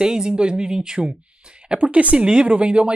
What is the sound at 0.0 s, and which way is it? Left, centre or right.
Speech, centre.